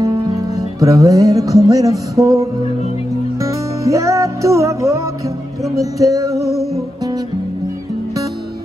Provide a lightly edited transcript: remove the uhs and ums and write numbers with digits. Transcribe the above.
Para ver como era fogo que a tua boca prometeu.